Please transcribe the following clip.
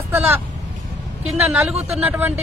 కింద నలుగుతున్నటువంటి.